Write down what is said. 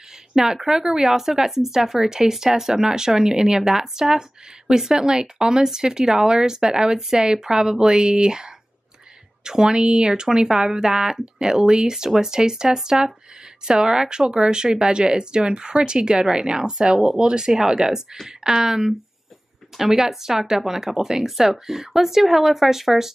Now at Kroger, we also got some stuff for a taste test, so I'm not showing you any of that stuff. We spent like almost $50, but I would say probably 20 or 25 of that at least was taste test stuff. So our actual grocery budget is doing pretty good right now. So we'll just see how it goes. And we got stocked up on a couple things. So let's do HelloFresh first.